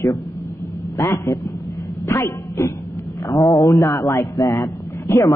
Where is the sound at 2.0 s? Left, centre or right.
Left.